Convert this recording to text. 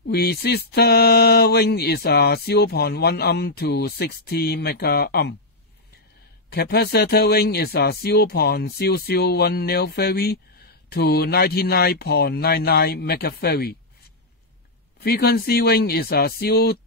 Resistor range is 0.1 ohm to 60 mega ohm. Capacitor range is 0.001 nanofarad to 99.99 megafarad. Frequency range is 0.